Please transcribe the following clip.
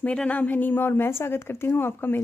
मेरा नाम है नीमा और मैं स्वागत करती हूँ आपका मेरे।